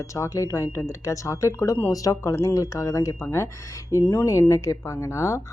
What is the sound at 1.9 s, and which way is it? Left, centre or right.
Speech, left.